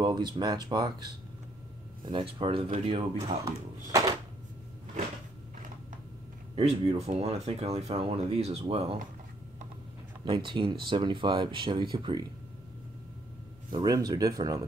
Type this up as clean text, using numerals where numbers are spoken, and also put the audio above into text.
All these Matchbox. The next part of the video will be Hot Wheels. Here's a beautiful one. I think I only found one of these as well. 1975 Chevy Capri. The rims are different on the